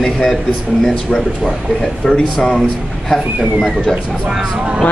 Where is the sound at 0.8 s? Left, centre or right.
Centre.